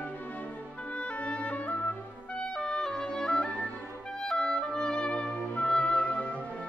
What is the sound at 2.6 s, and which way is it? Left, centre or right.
Music, centre.